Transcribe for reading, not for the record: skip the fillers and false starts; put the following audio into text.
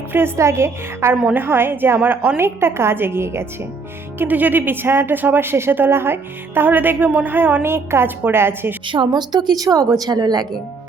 Fresh লাগে আর মনে হয় যে আমার অনেকটা কাজ এগিয়ে গেছে। কিন্তু যদি বিছানাটা সবার শেষে তোলা হয় তাহলে দেখবে মনে হয় অনেক কাজ পড়ে আছে, সমস্ত কিছু অগোছালো লাগে।